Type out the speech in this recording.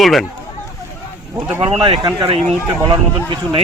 বলবেন? বলতে পারবো না, এখানকার এই মুহূর্তে বলার মতন কিছু নেই।